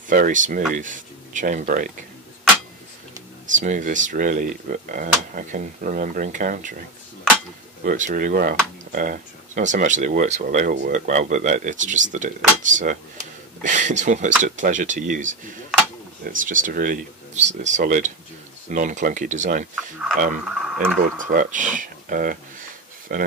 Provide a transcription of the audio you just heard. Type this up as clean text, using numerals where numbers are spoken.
Very smooth chain brake. Smoothest really I can remember encountering. Works really well. It's not so much that it works well, they all work well, but that it's just that it's almost a pleasure to use. It's just a really solid, non-clunky design. Inboard clutch, an